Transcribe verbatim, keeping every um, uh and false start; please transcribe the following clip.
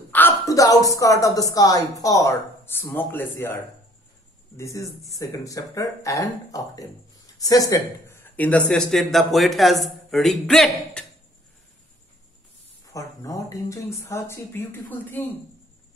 Up to the outskirt of the sky for smokeless air. This is second chapter and octave. Sestet. In the sestet, the poet has regret for not enjoying such a beautiful thing.